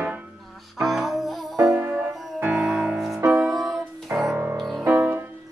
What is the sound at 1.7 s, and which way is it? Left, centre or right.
Music, right.